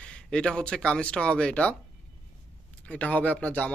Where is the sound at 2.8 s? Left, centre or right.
Left.